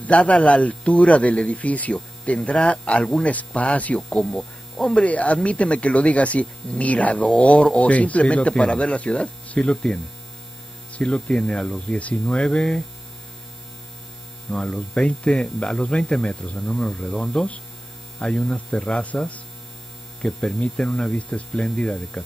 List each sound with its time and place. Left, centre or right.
0.0 s a man's voice: left
4.1 s speech: centre
4.8 s a man's voice: left
12.0 s a man's voice: left
12.4 s speech: centre
14.5 s a man's voice: centre
16.6 s speech: centre
20.2 s a man's voice: centre